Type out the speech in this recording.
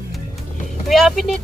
We are finished.